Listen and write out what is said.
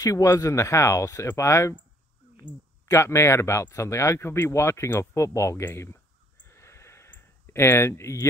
She was in the house. If I got mad about something, I could be watching a football game and